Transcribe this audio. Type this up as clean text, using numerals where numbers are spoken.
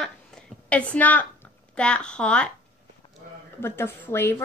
It's not that hot, but the flavor.